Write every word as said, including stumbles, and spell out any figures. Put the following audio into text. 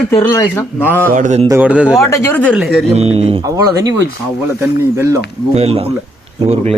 தெருல ரைஸ்னா கோட்டை இந்த கோட்டை. கோட்டை சோறு தெரியல. ம். அவ்வளவு தண்ணி போச்சு. அவ்வளோ தண்ணி வெள்ளம் வெள்ளம். ஊருக்குள்ள. ஊருக்குள்ள.